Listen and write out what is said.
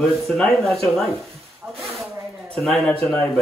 But tonight not your night. Okay, right now. Tonight not your night,